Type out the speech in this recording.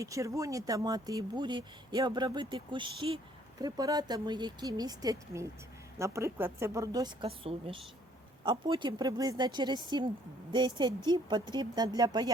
І червоні томати, і бурі, і обробити кущі препаратами, які містять мідь. Наприклад, це бордоська суміш. А потім приблизно через 7-10 діб потрібно для появи.